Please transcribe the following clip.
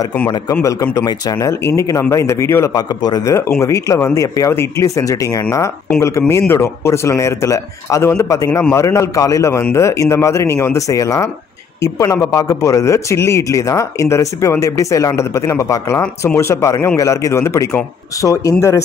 எல்லாருக்கும் வணக்கம். Welcome to my channel. இன்றைக்கி நம்ம இந்த வீடியோவில் பார்க்க போகிறது, உங்கள் வீட்டில் வந்து எப்பயாவது இட்லி செஞ்சிட்டிங்கன்னா உங்களுக்கு மீந்துடும் ஒரு சில நேரத்தில். அது வந்து பார்த்திங்கன்னா மறுநாள் காலையில் வந்து இந்த மாதிரி நீங்கள் வந்து செய்யலாம். இப்போ நம்ம பார்க்க போகிறது சில்லி இட்லி தான். இந்த ரெசிபி வந்து எப்படி செய்யலான்றதை பற்றி நம்ம பார்க்கலாம். ஸோ முழுசாக பாருங்கள், உங்கள் எல்லாருக்கும் இது வந்து பிடிக்கும். ஸோ இந்த